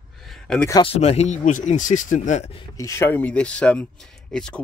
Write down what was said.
And the customer, he was insistent that he show me this. It's called